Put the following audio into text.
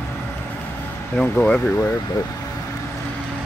They don't go everywhere, but.